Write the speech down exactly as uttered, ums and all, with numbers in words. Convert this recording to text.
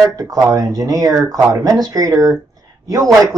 A cloud engineer, cloud administrator, you'll likely